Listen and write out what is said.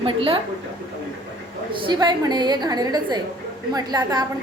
म्हटलं शिबाई म्हणे हे घाणेरडच आहे. म्हटलं आता आपण.